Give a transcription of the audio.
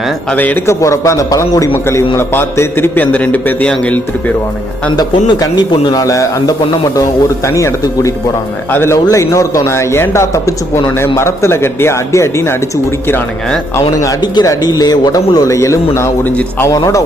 அதை எடுக்க போறப்ப அந்த பழங்குடி மக்கள் இவங்களை பார்த்து திருப்பி அந்த ரெண்டு பேர்த்தையும் அங்க இழுத்துட்டு போயிருவானுங்க. அந்த பொண்ணு கன்னி பொண்ணுனால அந்த பொண்ணை மட்டும் ஒரு தனி இடத்துக்கு கூட்டிட்டு போறாங்க. அதுல உள்ள இன்னொருத்தவனை ஏன்டா தப்பிச்சு போனோன்னு மரத்துல கட்டி அடி அடின்னு அடிச்சு உரிக்கிறானுங்க. அவனுங்க அடிக்கிற அடியிலே உடம்புல உள்ள எலும்புனா ஒடிஞ்சிருச்சு. அவனோட